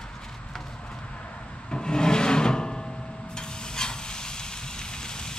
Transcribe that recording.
(no speech)